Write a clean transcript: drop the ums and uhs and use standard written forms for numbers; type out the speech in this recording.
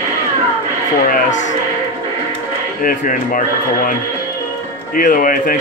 4S if you're in the market for one. Either way, thanks.